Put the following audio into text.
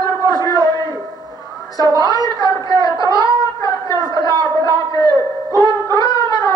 پوشی ہوئی، صفائی کر کے، تمام کر کے، سجا بجا کے، कुमकुमा लगा।